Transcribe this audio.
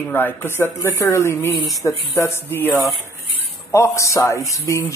Right, because that literally means that that's the oxides being